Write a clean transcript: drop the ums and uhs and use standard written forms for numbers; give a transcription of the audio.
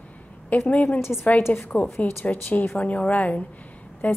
If movement is very difficult for you to achieve on your own, there's